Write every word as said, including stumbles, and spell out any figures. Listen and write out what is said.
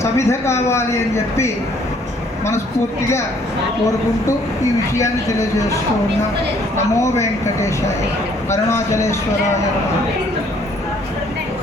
సమిధ కావాలి అని చెప్పి మనస్ఫూర్తిగా కోరుకుంటూ ఈ విషయాన్ని తెలియజేస్తూ ఉన్నా. నమో వెంకటేశాయ, అరుణాచలేశ్వరాయ నమః.